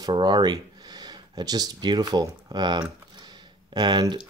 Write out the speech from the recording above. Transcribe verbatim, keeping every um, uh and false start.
Ferrari. It's just beautiful. Um, and